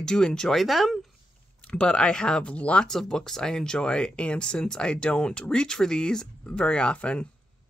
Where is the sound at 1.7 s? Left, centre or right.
Left.